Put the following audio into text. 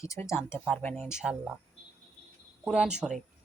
কিছু জানতে পারবেন ইনশাল্লাহ। কুরআন শরীফ।